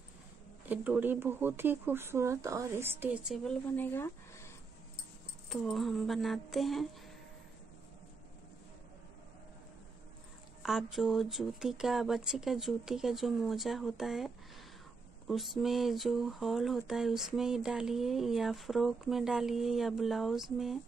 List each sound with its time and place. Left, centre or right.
0.7 s speech: centre
3.4 s speech: centre
5.5 s speech: centre
10.6 s speech: centre